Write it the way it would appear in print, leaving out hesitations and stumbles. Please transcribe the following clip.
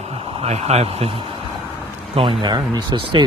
I have been going there, and he says, stay.